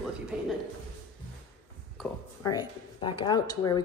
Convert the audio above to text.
If you painted. Cool. All right, back out to where we